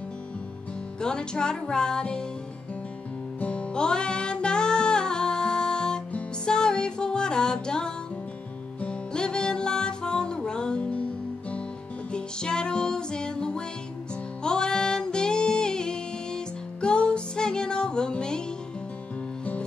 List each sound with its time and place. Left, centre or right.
1.0 s speech: centre
3.3 s music: left
12.1 s music: centre